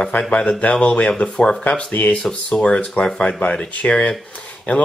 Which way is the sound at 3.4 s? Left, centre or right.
Left.